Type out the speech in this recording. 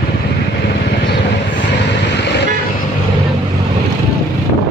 (no speech)